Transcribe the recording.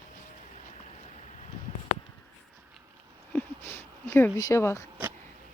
Göbüşe bak.